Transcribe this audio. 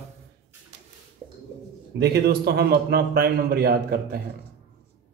देखिए दोस्तों, हम अपना प्राइम नंबर याद करते हैं।